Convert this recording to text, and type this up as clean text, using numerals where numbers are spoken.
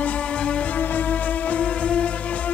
(no speech)